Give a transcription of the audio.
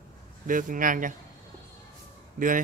Đưa ngang nha. Đưa.